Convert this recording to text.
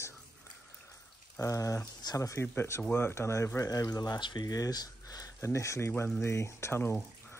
It's had a few bits of work done over it over the last few years. Initially, when the tunnel